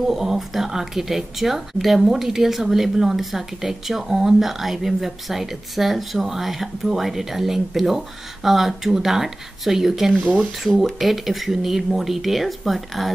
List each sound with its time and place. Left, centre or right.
0.0 s speech: centre
10.2 s speech: right
10.8 s speech: centre